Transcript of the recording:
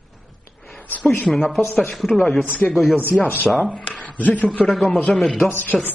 Spójrzmy na postać króla judzkiego Jozjasza, w życiu którego możemy dostrzec